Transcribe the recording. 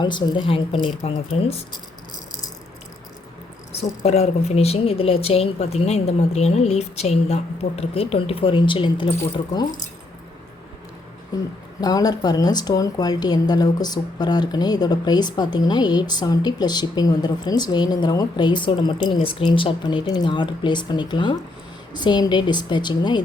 Balls வந்து hang பண்ணியிருப்பாங்க friends. சூப்பராக இருக்கும் ஃபினிஷிங். இதில் செயின் பார்த்திங்கன்னா இந்த மாதிரியான லீஃப் செயின் தான் போட்டிருக்கு. 24 இன்ச்சு லென்த்தில் போட்டிருக்கோம். டாலர் பாருங்கள், ஸ்டோன் குவாலிட்டி எந்த அளவுக்கு சூப்பராக இருக்குன்னு. இதோட ப்ரைஸ் பார்த்தீங்கன்னா 870 ப்ளஸ் ஷிப்பிங் வந்துடும் ஃப்ரெண்ட்ஸ். வேணுங்கிறவங்க ப்ரைஸோட மட்டும் நீங்கள் ஸ்க்ரீன்ஷாட் பண்ணிவிட்டு நீங்கள் ஆர்டர் ப்ளேஸ் பண்ணிக்கலாம். Same day dispatching தான்.